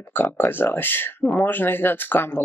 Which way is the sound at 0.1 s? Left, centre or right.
Left.